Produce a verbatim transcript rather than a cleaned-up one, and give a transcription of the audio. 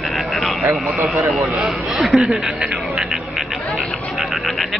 Es un motor fuera de bola.